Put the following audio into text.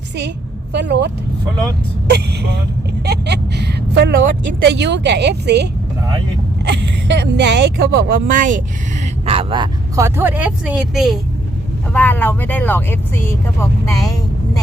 FC Förlåt. Förlåt. Vad? Förlåt intervju กับ FC. Nej. ไหนเขาบอกว่าไม่ ถามว่าขอโทษ FC สิ ว่าเราไม่ได้หลอก FC เขาบอกไหน